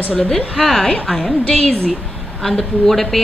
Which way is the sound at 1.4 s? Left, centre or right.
Centre.